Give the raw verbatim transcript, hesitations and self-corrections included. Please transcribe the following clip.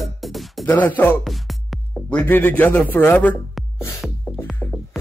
That I thought we'd be together forever.